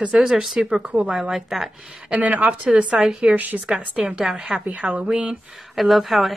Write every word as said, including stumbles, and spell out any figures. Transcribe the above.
Because those are super cool. I like that. And then off to the side here, she's got stamped out Happy Halloween. I love how it